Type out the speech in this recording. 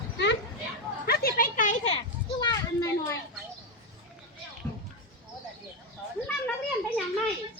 ฮะ ถ้าสิไปไกลแท้คือว่าอันน้อยๆ มึงนำนักเรียนไปหยังไหม